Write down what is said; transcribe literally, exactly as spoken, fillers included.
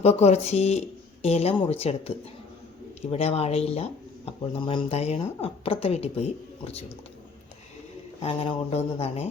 അപ്പോൾ കുറച്ച് ഇല മുറിച്ചെടുത്ത്, ഇവിടെ വാഴയില്ല, അപ്പോൾ നമ്മൾ എന്താ ചെയ്യണം, അപ്പുറത്തെ വീട്ടിൽ പോയി മുറിച്ചെടുത്തു. അങ്ങനെ കൊണ്ടുവന്നതാണ്.